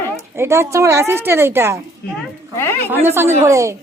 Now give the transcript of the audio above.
এটা হচ্ছে আমার অ্যাসিস্ট্যান্ট, এইটা সঙ্গে সঙ্গে ঘোরে।